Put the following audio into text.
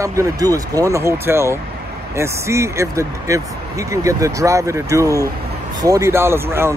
I'm gonna do is go in the hotel and see if he can get the driver to do $40 round.